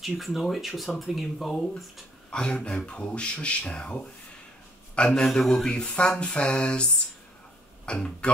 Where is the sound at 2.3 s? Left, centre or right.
Centre.